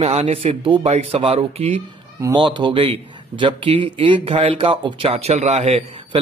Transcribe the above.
में आने से 2 बाइक सवारों की मौत हो गई, जबकि एक घायल का उपचार चल रहा है।